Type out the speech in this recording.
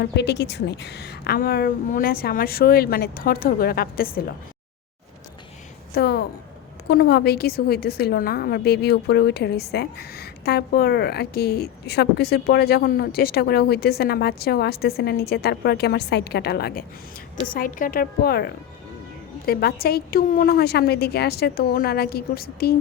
পেটে কিছু নেই। আমার মনে আছে আমার শরীর মানে থরথর করে কাঁপতেছিল। তো কোনোভাবেই কিছু হইতেছিল না, আমার বেবি উপরে উঠে রইছে। তারপর আর কি সব কিছুর পরে যখন চেষ্টা করে হইতেছে না, বাচ্চাও আসতেছে না নিচে, তারপর আর কি আমার সাইড কাটা লাগে। তো সাইড কাটার পর বাচ্চা একটু মনে হয় সামনের দিকে আসছে, তো ওনারা কি করছে, 3